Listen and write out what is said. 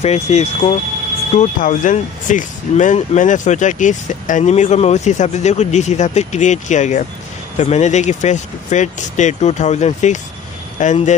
Fate series को 2006। मैंने सोचा कि इस एनिमे को मैं उस हिसाब से देखूँ जिस हिसाब से क्रिएट किया गया। तो मैंने देखी fate stay 2006 and.